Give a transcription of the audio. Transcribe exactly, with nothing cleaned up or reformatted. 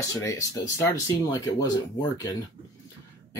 Yesterday, it started to seem like it wasn't working.